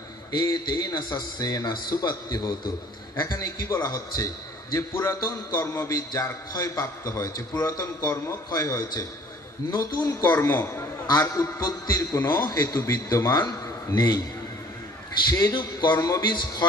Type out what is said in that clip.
এতেন সস্যেন সুবাত্তি হতো। এখানে কি বলা হচ্ছে যে পুরাতন কর্মবীজ যার ক্ষয়প্রাপ্ত হয়েছে, পুরাতন কর্ম ক্ষয় হয়েছে, নতুন কর্ম আর উৎপত্তির কোনো হেতু বিদ্যমান নেই, সেইরূপ কর্মবীজ ক্ষয়।